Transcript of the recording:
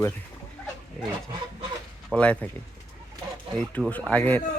এই যে পলায় থাকে। এইটু আগে।